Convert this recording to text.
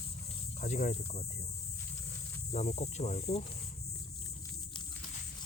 가져가야 될 것 같아요. 나무 꺾지 말고.